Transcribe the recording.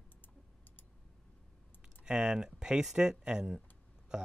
And paste it and